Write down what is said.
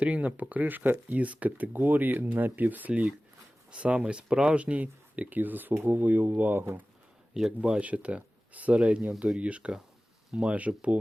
Трійна покришка із категорії напівслік. Самий справжній, який заслуговує увагу. Як бачите, середня доріжка майже повністю.